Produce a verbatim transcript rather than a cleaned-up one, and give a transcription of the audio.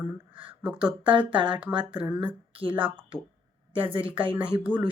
मग तो तळतळाट मात्र नक्की लागतो. त्या जरी काही नाही बोलू.